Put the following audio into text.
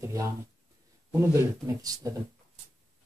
Yani. Bunu belirtmek istedim.